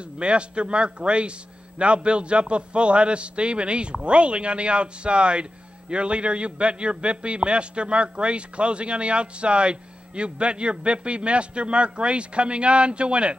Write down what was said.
Master Mark Race now builds up a full head of steam, and he's rolling on the outside. Your leader, You Bet Your Bippy, Master Mark Race closing on the outside. You Bet Your Bippy, Master Mark Race coming on to win it.